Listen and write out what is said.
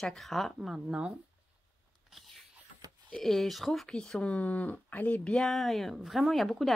Chakras maintenant. Et je trouve qu'ils sont, allez, bien. Vraiment, il y a beaucoup.